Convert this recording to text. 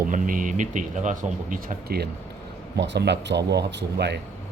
มันมีมิติแล้วก็ทรงผมที่ชัดเจน เหมาะสำหรับสวครับสูงวัย